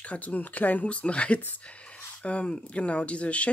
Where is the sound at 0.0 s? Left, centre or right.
Left.